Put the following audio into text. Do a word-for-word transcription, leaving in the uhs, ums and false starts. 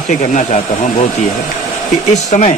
से करना चाहता हूँ वो ये है कि इस समय।